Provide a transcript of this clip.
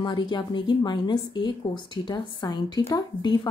हमारी क्या बनेगी, minus a cos theta sine theta d।